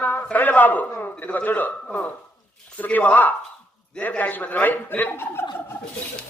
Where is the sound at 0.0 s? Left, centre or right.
Left.